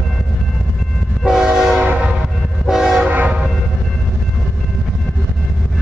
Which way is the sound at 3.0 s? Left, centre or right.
Right.